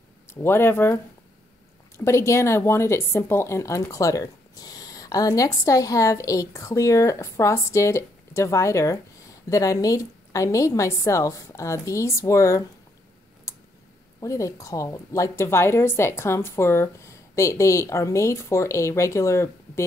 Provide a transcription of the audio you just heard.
Whatever. But again, I wanted it simple and uncluttered. Next, I have a clear frosted divider that I made myself. These were, what are they called? Like dividers that come for, they are made for a regular